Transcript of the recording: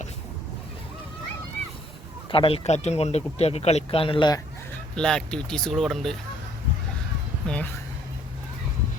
കടൽക്കാറ്റും കൊണ്ട് കുട്ടികൾക്ക് കളിക്കാനുള്ള എല്ലാ ആക്ടിവിറ്റീസുകളും ഇവിടെ ഉണ്ട്.